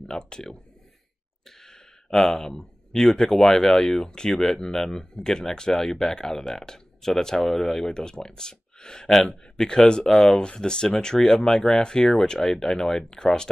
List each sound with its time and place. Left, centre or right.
0.0 s speech: centre
1.6 s speech: centre